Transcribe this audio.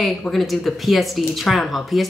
We're gonna do the PSD try on haul.